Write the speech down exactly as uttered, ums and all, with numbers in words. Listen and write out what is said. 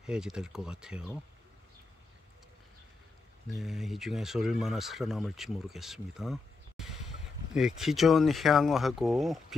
해야지 될 것 같아요. 네, 이 중에서 얼마나 살아남을지 모르겠습니다. 네, 기존 향어하고.